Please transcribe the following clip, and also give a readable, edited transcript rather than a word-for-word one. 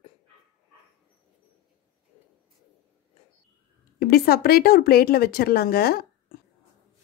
இப்படி செப்பரேட்டாக ஒரு பிளேட்டில் வச்சிடலாங்க.